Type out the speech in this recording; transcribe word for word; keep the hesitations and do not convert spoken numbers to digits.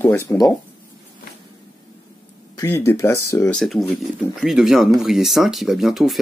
Correspondant. Puis il déplace euh, cet ouvrier. Donc lui, il devient un ouvrier saint qui va bientôt faire